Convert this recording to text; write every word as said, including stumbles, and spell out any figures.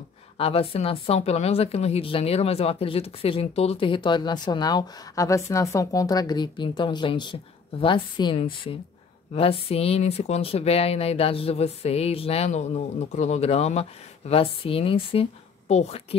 A vacinação, pelo menos aqui no Rio de Janeiro, mas eu acredito que seja em todo o território nacional, a vacinação contra a gripe. Então, gente, vacinem-se. Vacinem-se quando estiver aí na idade de vocês, né, no, no, no cronograma. Vacinem-se, porque